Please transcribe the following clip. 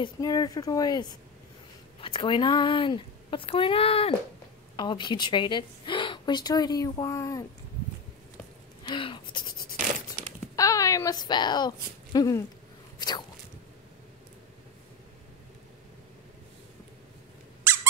Toys. What's going on? What's going on? All of you traded? Which toy do you want? I almost fell.